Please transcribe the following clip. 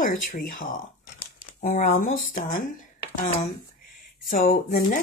Tree haul. We're almost done. So the next